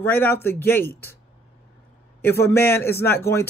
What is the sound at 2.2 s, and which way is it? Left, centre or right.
A man's voice, centre.